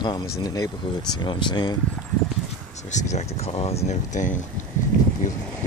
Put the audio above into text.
Bahamas in the neighborhoods, you know what I'm saying? So you see like the cars and everything. You.